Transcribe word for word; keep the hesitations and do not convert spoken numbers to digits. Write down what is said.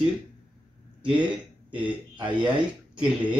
Que eh, ahí hay que leer.